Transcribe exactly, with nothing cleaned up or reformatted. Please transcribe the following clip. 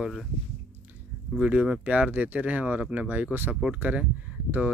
और वीडियो में प्यार देते रहें और अपने भाई को सपोर्ट करें। तो।